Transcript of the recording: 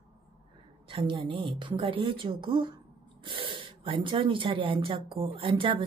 작년에 분갈이 해주고 완전히 자리 안 잡은.